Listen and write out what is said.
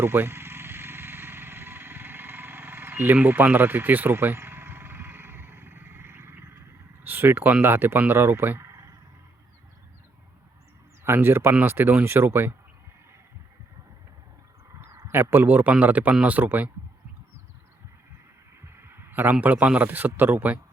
रुपये. लिंबू 15 ते 30 रुपये. स्वीटकॉर्न 10 ते 15 रुपये. अंजीर 50 ते 200 रुपये. ॲपल बोर 15 ते 50 रुपये. रामफळ 15 ते 70 रुपये.